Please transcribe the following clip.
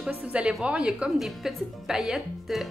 Je sais pas si vous allez voir, il y a comme des petites paillettes.